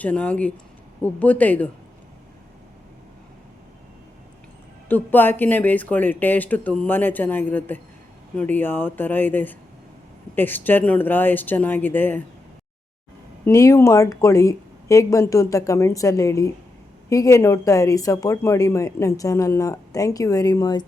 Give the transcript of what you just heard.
ಚೆನ್ನಾಗಿ ಉಬ್ಬುತ್ತೆ ಇದು. ತುಪ್ಪ ಹಾಕಿನೇ ಬೇಯಿಸ್ಕೊಳ್ಳಿ, ಟೇಸ್ಟು ತುಂಬಾ ಚೆನ್ನಾಗಿರುತ್ತೆ. ನೋಡಿ ಯಾವ ಥರ ಇದೆ ಟೆಕ್ಸ್ಚರ್ ನೋಡಿದ್ರಾ ಎಷ್ಟು ಚೆನ್ನಾಗಿದೆ. ನೀವು ಮಾಡ್ಕೊಳ್ಳಿ, ಹೇಗೆ ಬಂತು ಅಂತ ಕಮೆಂಟ್ಸಲ್ಲಿ ಹೇಳಿ. ಹೀಗೆ ನೋಡ್ತಾ ಇರಿ, ಸಪೋರ್ಟ್ ಮಾಡಿ ನನ್ನ ಚಾನಲ್ನ. Thank you very much.